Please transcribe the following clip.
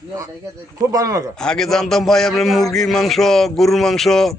খুব ভালো লাগে। আগে জানতাম ভাই আপনার মুরগির মাংস, গরুর মাংস।